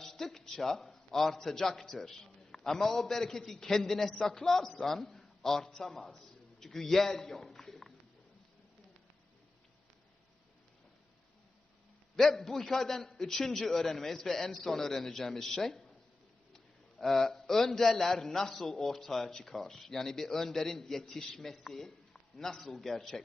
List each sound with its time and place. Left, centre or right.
0.0 s a sound: centre
0.9 s a man's voice: centre
12.2 s speech: centre